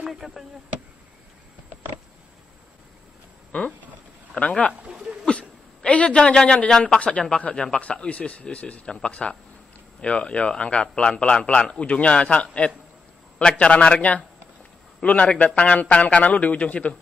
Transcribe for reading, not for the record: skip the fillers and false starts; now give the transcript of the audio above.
Ini katanya. Kena nggak? Wih, jangan paksa, jangan paksa, jangan paksa. Wis, wis, wis, wis, jangan paksa. Yuk, yuk, angkat pelan, pelan, pelan. Ujungnya, lek cara nariknya. Lu narik tangan kanan lu di ujung situ.